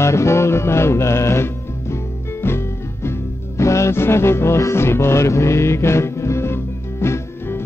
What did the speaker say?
Árpol mellett felszedi a szivar véget.